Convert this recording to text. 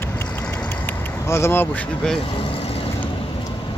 هذا ما أبو شي البعير.